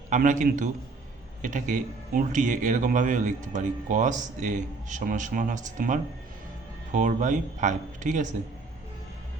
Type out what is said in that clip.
আমরা কিন্তু এটাকে উল্টিয়ে এরকমভাবেও লিখতে পারি, কস এ সমান সমান হচ্ছে তোমার 4/5, ঠিক আছে।